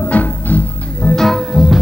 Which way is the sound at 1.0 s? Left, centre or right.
Centre.